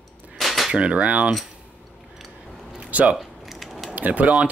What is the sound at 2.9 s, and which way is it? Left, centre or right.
Speech, right.